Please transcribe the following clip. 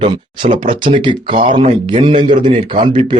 சில பிரச்சனைக்கு காரணம் என்னங்கிறது நீர் காண்பிப்பீர்.